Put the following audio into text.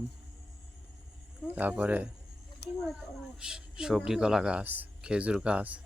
তারপরে সবজি কলা গাছ, খেজুর গাছ।